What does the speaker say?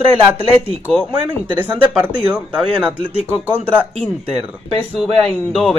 El Atlético, bueno, interesante partido. Está bien, Atlético contra Inter. PSV Eindhoven.